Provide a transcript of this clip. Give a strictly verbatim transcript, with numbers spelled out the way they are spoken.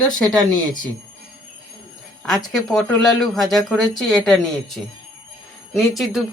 সেটা নিয়েছি। আজকে পটল আলু ভাজা করেছি, এটা নিয়েছি। নিয়েছি দু।